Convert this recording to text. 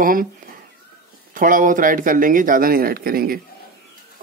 हम थोड़ा बहुत राइट कर लेंगे, ज़्यादा नहीं राइट करेंगे।